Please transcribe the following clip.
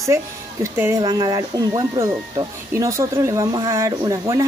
Sé que ustedes van a dar un buen producto y nosotros les vamos a dar unas buenas.